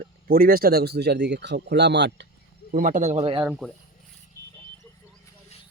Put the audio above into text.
পরিবেশটা দেখো শুধু, চারিদিকে খোলা মাঠ, পুরো মাঠটা দেখো ভালো এরম করে।